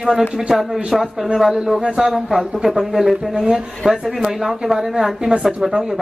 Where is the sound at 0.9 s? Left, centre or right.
Centre.